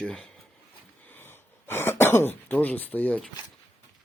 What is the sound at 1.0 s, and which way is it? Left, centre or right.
Throat clearing, left.